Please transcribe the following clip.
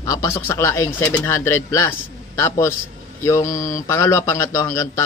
Pasok sa Klaeng, 700 plus. Tapos, yung pangalawa, pangatlo hanggang